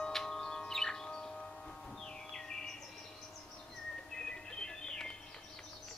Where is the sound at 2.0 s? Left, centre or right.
Centre.